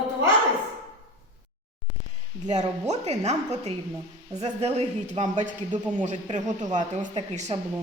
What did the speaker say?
Готувались? Для роботи нам потрібно заздалегідь вам батьки допоможуть приготувати ось такий шаблон.